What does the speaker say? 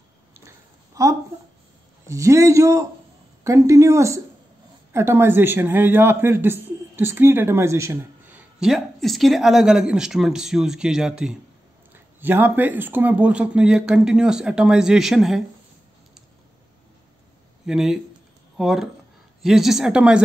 अब ये जो कंटिन्यूअस एटमाइजेशन है या फिर डिस्क्रीट एटमाइजेशन है, ये इसके लिए अलग अलग इंस्ट्रूमेंट्स यूज़ किए जाते हैं। यहाँ पे इसको मैं बोल सकता हूँ ये कंटिन्यूअस एटमाइजेशन है, यानी और ये जिस एटमाइजर।